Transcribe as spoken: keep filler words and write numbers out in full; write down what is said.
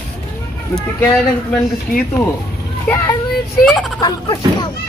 Leutik keneh main geus kitu. Ya sih, mampus kau.